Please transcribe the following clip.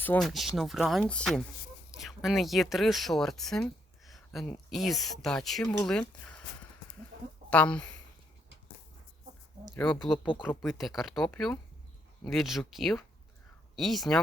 Сонячно вранці. У мене є три шорти із дачі були. Там треба було покропити картоплю від жуків і зняв.